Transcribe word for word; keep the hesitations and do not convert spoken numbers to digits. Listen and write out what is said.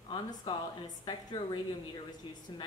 On the skull, and a spectroradiometer was used to measure.